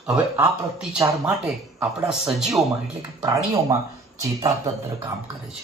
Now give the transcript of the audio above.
હવે આ પ્રતિચાર માટે આપણા સજીવોમાં એટલે કે પ્રાણીઓમાં ચેતાતંત્ર કામ કરે છે.